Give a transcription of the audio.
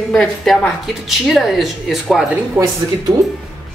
Tem que ter a marquita, tira esse quadrinho com esses aqui tudo.